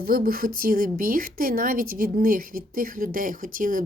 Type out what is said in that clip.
Ви би хотіли бігти навіть від них, від тих людей хотіли.